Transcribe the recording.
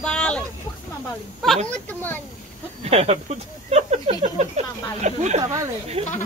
Vale. Puta vale.